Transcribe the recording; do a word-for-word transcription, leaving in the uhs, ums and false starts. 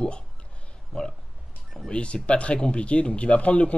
Voilà. Vous voyez, c'est pas très compliqué. Donc il va prendre le